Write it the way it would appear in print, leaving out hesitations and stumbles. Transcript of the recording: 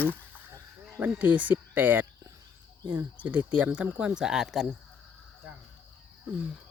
วันที่ 18 เนี่ยสิได้เตรียมทำความสะอาดกัน